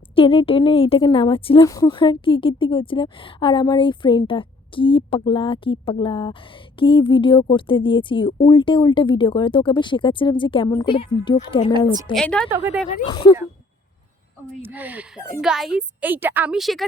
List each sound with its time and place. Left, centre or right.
0.2 s a woman's voice: centre
12.1 s speech: centre
12.9 s a woman's voice: centre
14.6 s speech: centre